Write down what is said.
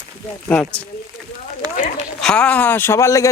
আচ্ছা, হ্যাঁ হ্যাঁ, সবার লেগে।